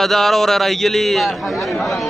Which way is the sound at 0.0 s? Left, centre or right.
Centre.